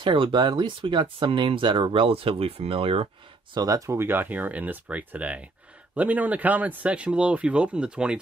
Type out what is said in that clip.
Terribly bad. At least we got some names that are relatively familiar. So that's what we got here in this break today. Let me know in the comments section below if you've opened the